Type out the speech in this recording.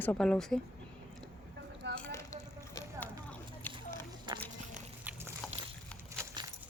આસોપાલવ છે.